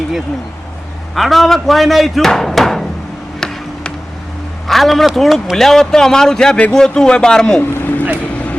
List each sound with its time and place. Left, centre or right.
1.1 s speech: centre
4.7 s a man's voice: centre
7.6 s vehicle: left